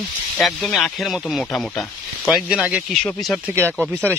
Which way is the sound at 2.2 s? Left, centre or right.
Centre.